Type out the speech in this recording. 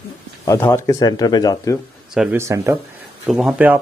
आधार के सेंटर पे जाते हो, सर्विस सेंटर, तो वहाँ पे आप।